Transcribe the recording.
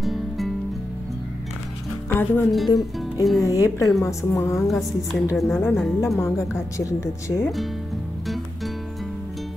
அது வந்து இந்த ஏப்ரல் மாதம் மாங்காய் சீசன்றதுனால நல்லா மாங்காய் காய்ச்சிருந்துச்சு.